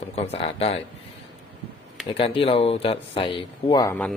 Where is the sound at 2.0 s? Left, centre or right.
Left.